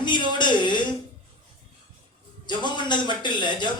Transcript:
கண்ணீரோடு ஜெபம் பண்ணது மட்டும் இல்ல, ஜெபம்.